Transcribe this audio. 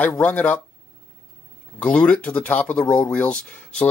I wrung it up, glued it to the top of the road wheels so